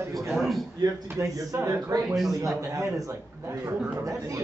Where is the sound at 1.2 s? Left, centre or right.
Right.